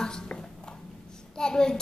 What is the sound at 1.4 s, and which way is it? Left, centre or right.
Child singing, centre.